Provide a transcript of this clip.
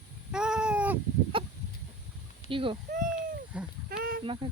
কি গো, তোমাকে?